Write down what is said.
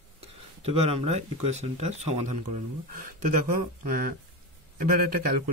তো এবার আমরা ইকুয়েশনটা সমাধান করে নেব। তো দেখো, এবার একটা।